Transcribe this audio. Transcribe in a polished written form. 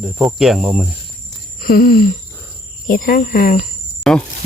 เดี๋ยวพวกแกล้งบ่มื้อนี้ เฮ็ดห่างๆ เอา